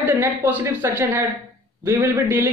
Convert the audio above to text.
The net positive suction head, we will be dealing